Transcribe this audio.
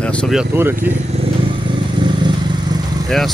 Essa viatura aqui é a